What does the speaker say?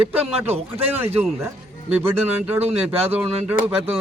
చెప్పే మాట ఒక్కటైనా నిజం ఉందా? మీ బిడ్డను అంటాడు, నేను పేదవాడిని అంటాడు, పెద్ద.